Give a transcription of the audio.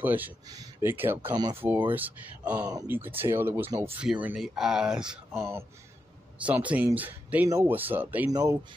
Pushing. They kept coming for us. You could tell there was no fear in their eyes. Some teams, they know what's up. They know.